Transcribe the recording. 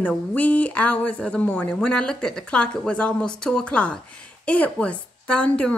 The wee hours of the morning. When I looked at the clock, it was almost 2 o'clock. It was thundering.